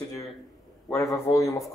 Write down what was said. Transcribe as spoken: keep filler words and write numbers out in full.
To do whatever volume of.